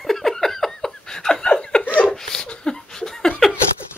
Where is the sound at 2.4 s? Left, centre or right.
Left.